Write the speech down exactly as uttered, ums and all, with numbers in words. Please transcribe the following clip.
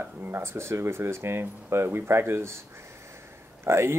Not specifically for this game, but we practice. Uh, you